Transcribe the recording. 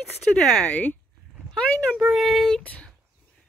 Today. Hi, number 8.